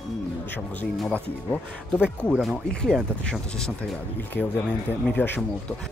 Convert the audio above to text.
diciamo così, innovativo, dove curano il cliente a 360 gradi, il che ovviamente mi piace molto.